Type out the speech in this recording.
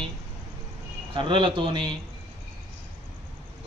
కర్రలతోని.